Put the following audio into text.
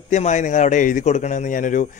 കൃത്യമായി നിങ്ങൾ അവിടെ എഴുതി കൊടുക്കണമെന്ന് ഞാനൊരു